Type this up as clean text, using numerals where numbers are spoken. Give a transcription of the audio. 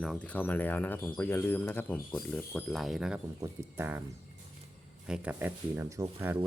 น้องที่เข้ามาแล้วนะครับผมก็อย่าลืมนะครับผมกด love กดไลค์นะครับผมกดติดตาม ให้กับแอดตีนำโชคพารวย